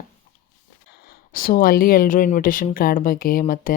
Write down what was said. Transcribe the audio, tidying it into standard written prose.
So ಅಲ್ಲಿ ಎಲ್ಲರೂ invitation card ಬಗ್ಗೆ ಮತ್ತು.